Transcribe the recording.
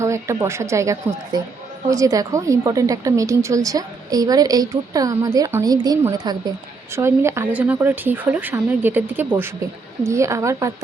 একটা বসার জায়গা খুঁজতে। ওই যে দেখো, ইম্পর্টেন্ট একটা মিটিং চলছে। এইবারের এই ট্যুরটা আমাদের অনেক দিন মনে থাকবে। সবাই মিলে আলোচনা করে ঠিক হলো সামনের গেটের দিকে বসবে। গিয়ে আবার পাত্তা।